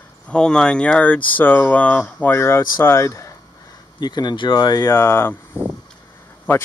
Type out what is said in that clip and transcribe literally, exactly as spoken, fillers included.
The whole nine yards. So uh, while you're outside, you can enjoy uh, watching.